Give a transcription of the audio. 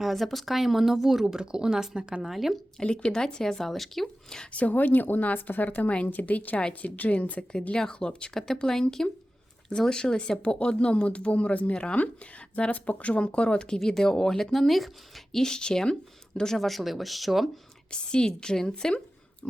Запускаємо нову рубрику у нас на каналі "Ліквідація залишків". Сьогодні у нас в асортименті дитячі джинсики для хлопчика тепленькі. Залишилися по одному-двом розмірам. Зараз покажу вам короткий відеоогляд на них. І ще дуже важливо, що всі джинси